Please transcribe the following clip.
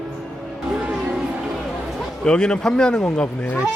여기는 판매하는 건가 보네.